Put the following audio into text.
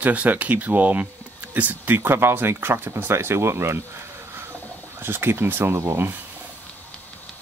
Just so it keeps warm. The valve's only cracked up and slightly, so it won't run. Just keeping the cylinder warm.